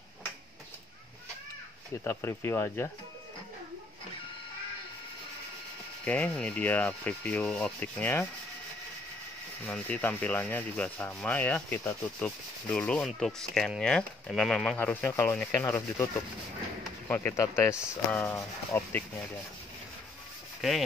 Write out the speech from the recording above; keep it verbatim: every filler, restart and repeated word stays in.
Kita preview aja. Oke, ini dia preview optiknya. Nanti tampilannya juga sama ya. Kita tutup dulu untuk scan-nya. Memang, memang harusnya kalau nyekan harus ditutup. Cuma kita tes uh, optiknya aja. Oke.